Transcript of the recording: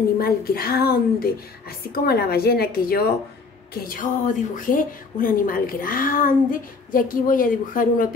Animal grande, así como la ballena que yo dibujé, un animal grande. Y aquí voy a dibujar uno.